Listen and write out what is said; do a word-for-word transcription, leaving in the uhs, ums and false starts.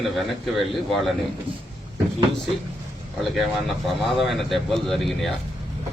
వెనక్కి వెళ్ళి వాళ్ళని చూసి వాళ్ళకి ఏమన్నా ప్రమాదమైన దెబ్బలు జరిగినాయా?